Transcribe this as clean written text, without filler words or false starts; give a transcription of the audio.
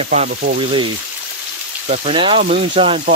Find before we leave. But for now, Moonshine Falls.